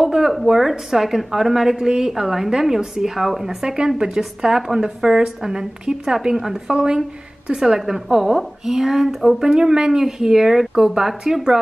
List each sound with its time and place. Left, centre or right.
0.0 s a woman's voice: centre
3.6 s speech: right
4.2 s a woman's voice: centre
7.8 s a woman's voice: centre
9.6 s a woman's voice: right